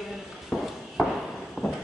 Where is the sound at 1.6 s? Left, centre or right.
Centre.